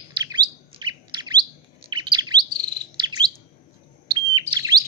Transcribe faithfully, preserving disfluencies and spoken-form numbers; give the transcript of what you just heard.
(no speech)